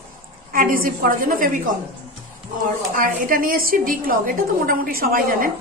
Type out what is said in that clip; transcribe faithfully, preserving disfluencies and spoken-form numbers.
Adhesive করার জন্য ফেভিকল। আর আর এটা নিয়ে এসেছি ডিক্লগ, এটা তো মোটামুটি সবাই জানেন।